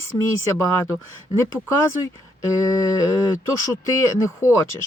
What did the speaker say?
Смійся багато, не показуй то, що ти не хочеш.